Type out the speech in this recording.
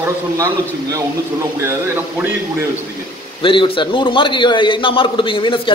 குறை சொன்னான்னு வச்சுக்கோங்க, ஒன்றும் சொல்ல முடியாது. ஏன்னா பொடியும் கூட வச்சிருக்கீங்க. Very good sir. 100 mark என்ன மார்க் கொடுப்பீங்க வீனஸ்?